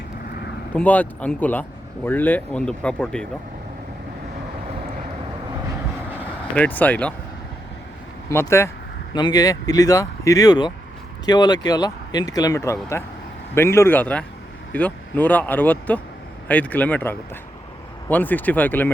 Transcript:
ತುಂಬ ಅನುಕೂಲ, ಒಳ್ಳೆ ಒಂದು ಪ್ರಾಪರ್ಟಿ ಇದು. Red soil. ಮತ್ತು ನಮಗೆ ಇಲ್ಲಿದ ಹಿರಿಯೂರು ಕೇವಲ ಕೇವಲ 8 ಕಿಲೋಮೀಟ್ರ್ ಆಗುತ್ತೆ. ಬೆಂಗಳೂರಿಗಾದರೆ ಇದು 165 ಕಿಲೋಮೀಟ್ರ್ ಆಗುತ್ತೆ, 165 ಕಿಲೋಮೀಟರ್.